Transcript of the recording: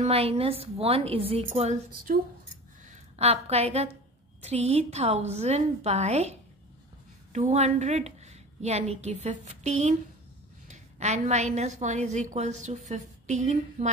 Minus 1 is equals to आपका आएगा 3000 bye 200 यानी कि 15। N minus 1 is equals to 15।